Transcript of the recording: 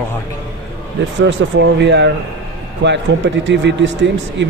Hockey? That first of all, we are quite competitive with these teams.